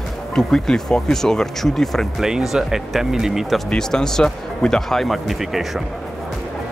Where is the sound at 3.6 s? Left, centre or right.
Centre.